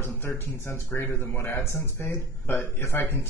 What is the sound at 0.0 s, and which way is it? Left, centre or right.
Speech, left.